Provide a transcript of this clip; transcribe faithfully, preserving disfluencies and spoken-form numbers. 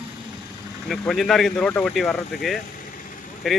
இன்னும் கொஞ்சம் தான் இருக்குது இந்த ரோட்டை ஒட்டி வர்றதுக்கு.